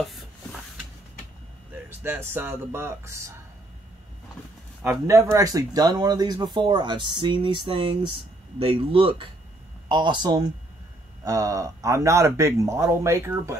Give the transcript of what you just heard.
There's that side of the box. I've never actually done one of these before. I've seen these things. They look awesome. I'm not a big model maker, but